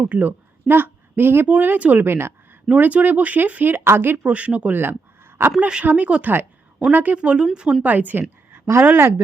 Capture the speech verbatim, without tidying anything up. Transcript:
উঠল। না, ভেঙে পড়লে চলবে না। নড়ে চড়ে বসে ফের আগের প্রশ্ন করলাম, আপনার স্বামী কোথায়? ওনাকে বলুন ফোন পাইছেন, ভালো লাগবে।